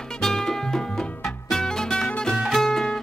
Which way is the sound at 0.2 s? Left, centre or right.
Centre.